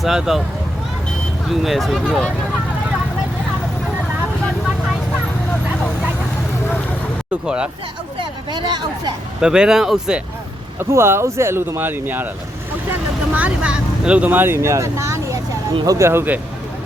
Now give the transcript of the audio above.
စားတော့လူမယ်ဆိုပြီးတော့လို့ခေါ်တာ အုပ်ဆက်ပပဲတန်းအုပ်ဆက် ပပဲတန်းအုပ်ဆက်အခုကအုပ်ဆက်အလုပ်သမားတွေများတာလား။ အုပ်ဆက်သမားတွေပါ။ အလုပ်သမားတွေများတယ်။ နားနေရချာ။ ဟုတ်ကဲ့ဟုတ်ကဲ့။